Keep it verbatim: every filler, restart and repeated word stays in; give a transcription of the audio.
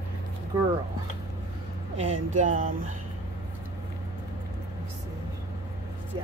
Girl. And um, let's see. Yeah.